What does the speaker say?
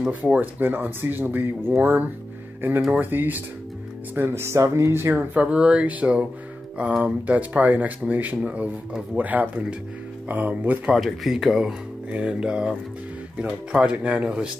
Before, it's been unseasonably warm in the Northeast. It's been in the 70s here in February, so that's probably an explanation of what happened with Project Pico. And you know, Project Nano has